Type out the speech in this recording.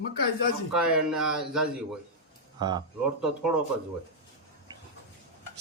મકાઈ જાજી. મકાઈ અને આ જાજી હોય. હા. લોટ તો થોડોક જ હોય.